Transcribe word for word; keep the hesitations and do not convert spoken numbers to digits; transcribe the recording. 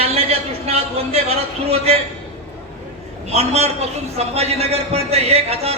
जालन्याच्या दृष्टीनं आज वंदे भारत सुरू होते. मनमाड पासून संभाजीनगर पर्यंत एक हजार.